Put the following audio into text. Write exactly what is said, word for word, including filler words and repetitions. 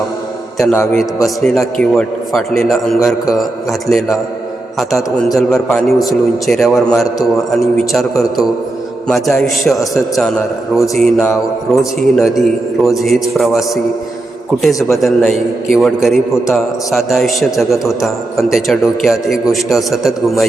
त्या नावेत बसलेला केवट फाटलेला अंगरखा घातलेला, हातात ओंजळभर पाणी उचलून चेहऱ्यावर मारतो आणि विचार करतो, माझं आयुष्य असंच जाणार. रोज ही नाव, रोज ही नदी, रोज हेच प्रवासी, कुठेच बदल नाही. केवट गरीब होता, साधं आयुष्य जगत होता, पण त्याच्या डोक्यात एक गोष्ट सतत घुमायची.